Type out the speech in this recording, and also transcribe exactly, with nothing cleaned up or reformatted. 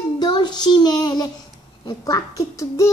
Dolci mele. E qua che tu.